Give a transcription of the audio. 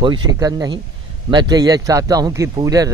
कोई शिकन नहीं। मैं तो ये चाहता हूँ कि पूरे।